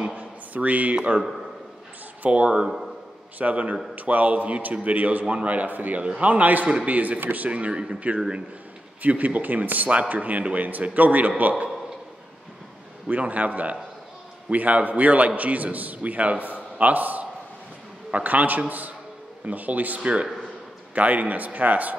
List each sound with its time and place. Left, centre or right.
0.1 s a sound: right
2.2 s a man's voice: right
5.9 s a man's voice: right
6.7 s speech: right
7.2 s a man's voice: right
13.1 s a man's voice: right
20.0 s a man's voice: right